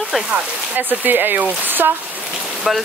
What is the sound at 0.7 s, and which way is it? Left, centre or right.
Speech, right.